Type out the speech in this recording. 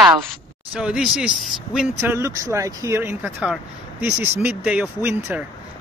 So this is winter looks like here in Qatar. This is midday of winter.